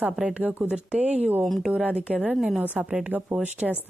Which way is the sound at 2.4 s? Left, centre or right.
Centre.